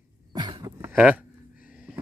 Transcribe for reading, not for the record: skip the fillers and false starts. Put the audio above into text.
ฮะ